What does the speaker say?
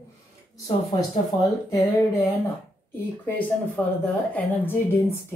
So first of all, derived an equation for the energy density.